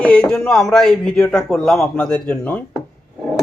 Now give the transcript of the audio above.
এই জন্য আমরা এই ভিডিওটা করলাম আপনাদের জন্য।